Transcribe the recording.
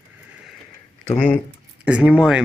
Тому знімаємо.